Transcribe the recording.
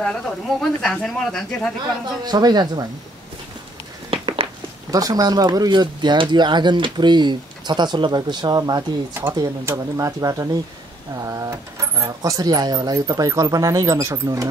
म पनि त जान्छ, मलाई झन् जेठाले कराउँछ। सबै जान्छौँ हामी। दर्शक महानुभावहरू, यो ध्यान यो आँगन पुरै छताछुल्ल भएको छ। माथि छत हेर्नुहुन्छ भने माथिबाट नै कसरी आयो होला यो तपाईँ कल्पना नै गर्न सक्नुहुन्न।